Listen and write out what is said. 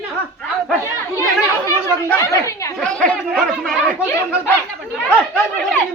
சும்மா.